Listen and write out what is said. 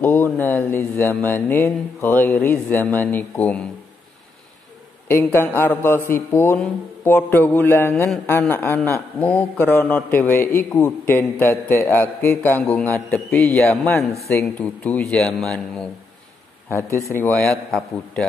Li zamanin ghairi zamanikum. Ingkang artosipun padha wulangen anak-anakmu krana dheweke iku den dadekake kanggo ngadepi yaman sing dudu zamanmu. Hadis riwayat Abu.